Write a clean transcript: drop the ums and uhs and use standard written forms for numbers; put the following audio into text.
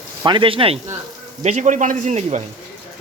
পানি দিস নাই? বেশি করে পানি দিছিস নাকি ভাই?